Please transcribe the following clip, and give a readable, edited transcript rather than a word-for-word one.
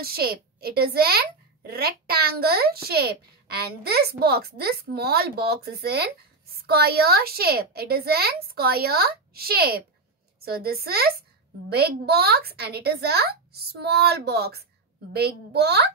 Shape. It is in rectangle shape. And this box, this small box is in square shape. It is in square shape. So this is big box and it is a small box. Big box.